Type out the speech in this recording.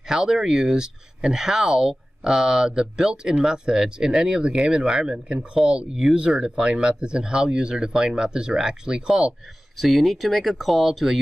How they're used, and how the built-in methods in any of the game environment can call user-defined methods and how user-defined methods are actually called. So you need to make a call to a